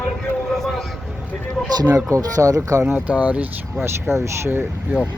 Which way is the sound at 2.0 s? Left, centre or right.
Right.